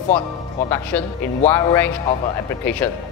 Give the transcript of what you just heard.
Ford production in wide range of application.